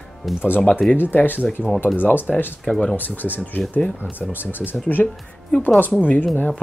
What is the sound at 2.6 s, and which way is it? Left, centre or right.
Speech, centre.